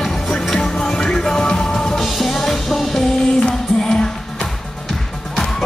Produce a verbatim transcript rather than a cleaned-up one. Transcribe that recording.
Faire les pompes et les haltères.